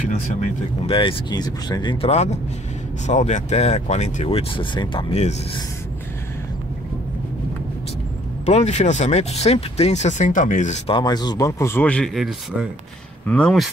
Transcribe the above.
Financiamento aí com 10, 15% de entrada, saldo em até 48, 60 meses. Plano de financiamento sempre tem 60 meses, tá? Mas os bancos hoje eles não